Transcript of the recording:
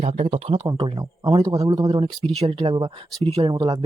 রাগটাকে তৎক্ষণাৎ কন্ট্রোলে নাও। আমার এই তো কথাগুলো তোমাদের অনেক স্পিরিচুয়ালিটি লাগবে বা স্পিরিচুয়ালের মতো লাগবে।